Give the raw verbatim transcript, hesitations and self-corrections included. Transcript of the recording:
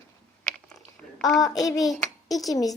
Aa evet, ikimiz.